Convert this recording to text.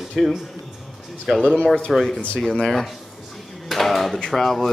Two. It's got a little more throw you can see in there. The travel